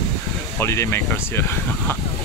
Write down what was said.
Holiday makers here.